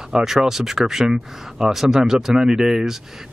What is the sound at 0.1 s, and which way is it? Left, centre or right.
Speech, centre.